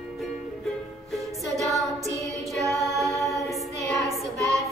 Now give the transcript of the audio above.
So don't do drugs, they are so bad.